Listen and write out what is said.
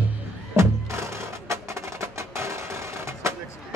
(no speech)